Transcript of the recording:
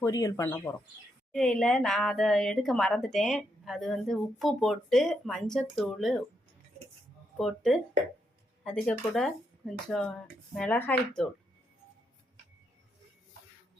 பொரியல் பண்ண போகிறோம். கீரையில் நான் அதை எடுக்க மறந்துட்டேன். அது வந்து உப்பு போட்டு மஞ்சத்தூள் போட்டு அதுக்கு கூட கொஞ்சம் மிளகாய்த்தூள்.